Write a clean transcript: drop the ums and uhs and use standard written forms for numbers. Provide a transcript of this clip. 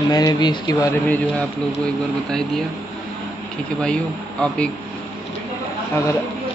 मैंने भी इसके बारे में जो है आप लोगों को एक बार बता ही दिया। ठीक है भाइयों, आप एक अगर।